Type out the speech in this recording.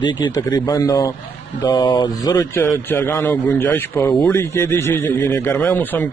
دې کې تقریبا د 1000 چرګانو گنجائش په اوړي کې دي شي، یعنی ګرمۍ موسم.